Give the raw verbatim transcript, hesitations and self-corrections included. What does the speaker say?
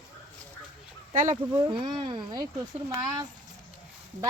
তাহলে ফুবু। হুম, এই কচুর মাছ।